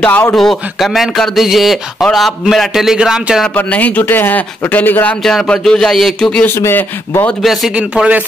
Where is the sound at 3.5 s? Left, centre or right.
Left.